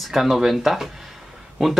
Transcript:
K90, un